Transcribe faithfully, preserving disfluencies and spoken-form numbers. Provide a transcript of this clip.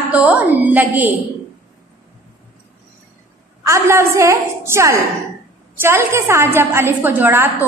तो लगे। अब लफ्ज है चल। चल के साथ जब अलिफ को जोड़ा तो।